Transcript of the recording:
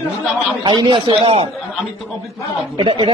আইনি আছে এটা। আমি তো কমপ্লিট করতে পারবো। এটা।